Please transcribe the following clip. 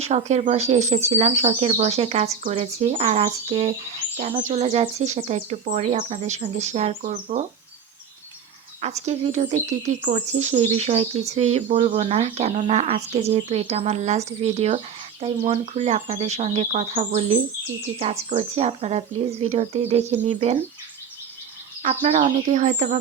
শখের বসে এসেছিলাম, শখের বসে কাজ করেছি। আর আজকে কেন চলে যাচ্ছি সেটা একটু পরেই আপনাদের সঙ্গে শেয়ার করব। আজকে ভিডিওতে কি কি করছি সেই বিষয়ে কিছুই বলবো না, কেননা আজকে যেহেতু এটা আমার লাস্ট ভিডিও, তাই মন খুলে আপনাদের সঙ্গে কথা বলি। কি কি কাজ করছি আপনারা প্লিজ ভিডিওতেই দেখে নেবেন। আপনারা অনেকেই হয়তো বা